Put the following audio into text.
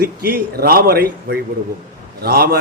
ஒதுக்கி ராமரை வழிபடுவோம். ராம.